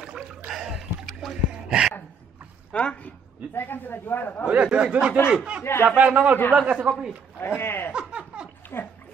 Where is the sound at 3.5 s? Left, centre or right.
Left.